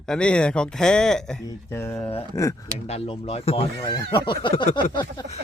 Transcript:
อันนี้ของแท้ นี่เจอแรงดันลม100 ปอนด์เข้าไป